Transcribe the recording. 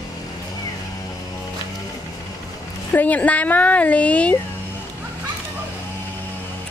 លីញ៉ាំដែរមកលី។